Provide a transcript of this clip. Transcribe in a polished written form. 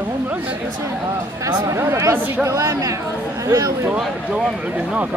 هو معز. لا، بعد الجوامع. الجوامع اللي هناك.